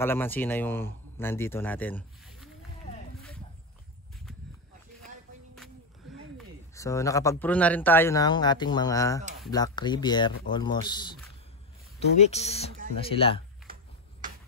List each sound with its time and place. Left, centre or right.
0.0 s speech: centre
6.3 s speech: centre
12.3 s speech: left